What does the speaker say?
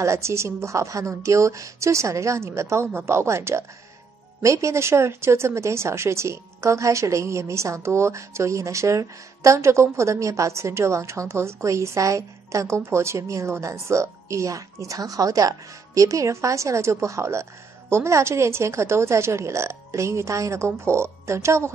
了，记性不好，怕弄丢，就想着让你们帮我们保管着。没别的事儿，就这么点小事情。刚开始林玉也没想多，就应了声，当着公婆的面把存折往床头柜一塞，但公婆却面露难色。玉呀，你藏好点儿，别被人发现了就不好了。我们俩这点钱可都在这里了。林玉答应了公婆，等丈夫。